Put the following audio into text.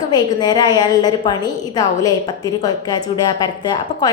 വൈകുന്നേരം ആയാലുള്ളൊരു പണി ഇതാവൂലേ, പത്തിരി കുഴക്കുക, ചുടുക, പരത്തുക. അപ്പോൾ.